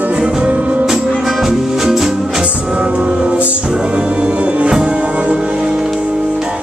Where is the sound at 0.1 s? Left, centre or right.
Centre.